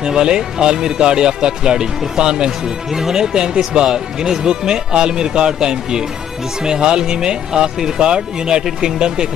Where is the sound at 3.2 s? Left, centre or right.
Centre.